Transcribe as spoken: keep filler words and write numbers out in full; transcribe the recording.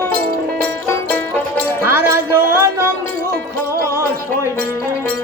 সারা জনম দুঃখ সইলি।